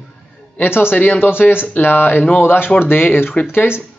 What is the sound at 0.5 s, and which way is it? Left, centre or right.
Speech, left.